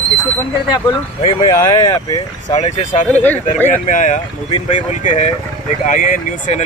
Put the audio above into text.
किसको फोन करे थे आप बोलो? भाई मैं आया यहाँ पे 6:30-7 बजे के दरमियान में आया। मुबीन भाई बोल के है एक IN news channel.